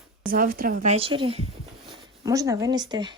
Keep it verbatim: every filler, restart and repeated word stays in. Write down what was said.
Завтра ввечері можна винести.